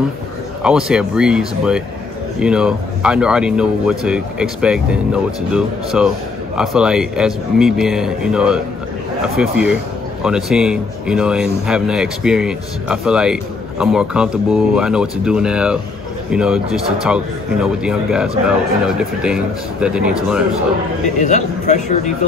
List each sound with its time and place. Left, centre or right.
0.6 s speech: centre
21.2 s a man's voice: left